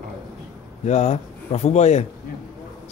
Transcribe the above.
Ja, waar voetbal je?